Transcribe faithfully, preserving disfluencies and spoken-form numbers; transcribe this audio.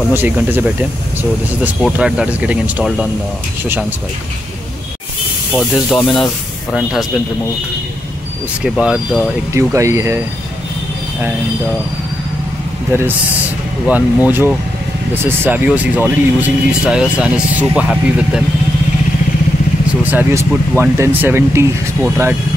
Almost एक घंटे से बैठे हैं। So this is the Sport Rat that is getting installed on Shashank's bike. For this Dominar front has been removed. उसके बाद uh, एक ड्यूक आई है and there is one Mojo. This is Savio's. He's already using these tires and is super happy with them. So Savio's put one ten seventy Sport Rat.